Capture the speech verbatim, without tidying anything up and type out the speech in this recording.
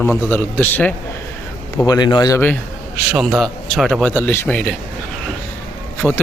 মন্দাদার উদ্দেশ্যে। পূবালী নয় যাবে সন্ধ্যা ছয়টা পঁয়তাল্লিশ মিনিটে।